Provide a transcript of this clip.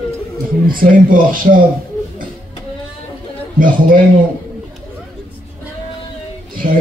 אנחנו נמצאים פה עכשיו, מאחורינו.